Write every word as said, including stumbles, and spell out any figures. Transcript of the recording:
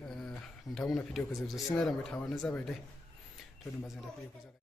नोंथांमोना भिडिअखौ जोबजासिम नायलांबाय थाबानो जाबाय दे। थ' होनबा जों दा भिडिअखौ जागाय।